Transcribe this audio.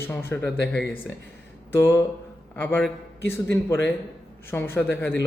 সমস্যাটা দেখা গেছে। তো আবার কিছুদিন পরে সমস্যা দেখা দিল।